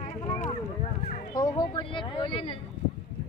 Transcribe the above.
সৰু সৰু কৰি দিলে দূৰলৈ।